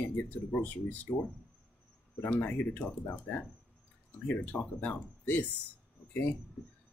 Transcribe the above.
Can't get to the grocery store, but I'm not here to talk about that. I'm here to talk about this, okay?